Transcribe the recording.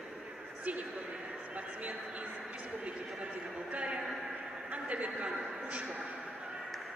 В синей форме спортсмен из Республики Кабардино-Балкария Андамиркан Ушков.